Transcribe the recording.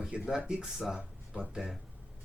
Похідна х по t.